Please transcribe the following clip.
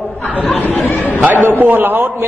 ហើយបើបួសរហូត។